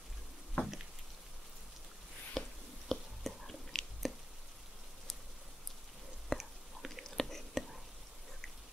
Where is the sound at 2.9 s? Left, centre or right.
Centre.